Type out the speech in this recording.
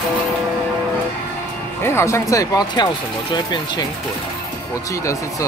哎，好像这里不知道跳什么就会变千轨啊，我记得是这。